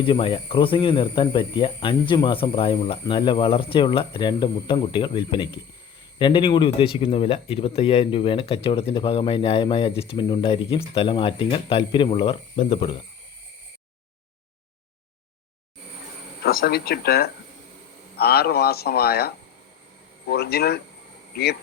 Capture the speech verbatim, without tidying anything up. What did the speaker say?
അനുയോജ്യമായ ക്രോസിങ്ങിന് നിർത്താൻ പറ്റിയ അഞ്ച് മാസം പ്രായമുള്ള നല്ല വളർച്ചയുള്ള രണ്ട് മുട്ടൻ കുട്ടികൾ വിൽപ്പനയ്ക്ക്. രണ്ടിനും കൂടി ഉദ്ദേശിക്കുന്ന വില ഇരുപത്തയ്യായിരം രൂപയാണ്. കച്ചവടത്തിന്റെ ഭാഗമായി ന്യായമായ അഡ്ജസ്റ്റ്മെൻറ്റ് ഉണ്ടായിരിക്കും. സ്ഥലം ആറ്റിങ്ങൽ. താല്പര്യമുള്ളവർ ബന്ധപ്പെടുക. പ്രസവിച്ചിട്ട് ആറ് മാസമായ ഒറിജിനൽ ഗീർ.